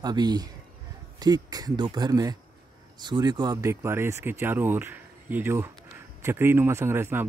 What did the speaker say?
अभी ठीक दोपहर में सूर्य को आप देख पा रहे हैं, इसके चारों ओर ये जो चक्रीनुमा संरचना आप